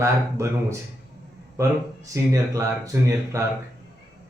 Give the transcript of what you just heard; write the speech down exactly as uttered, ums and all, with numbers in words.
Clerk બનવું છે, બરાબર? Senior clerk, junior clerk.